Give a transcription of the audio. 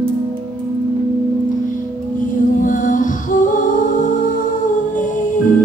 You are holy.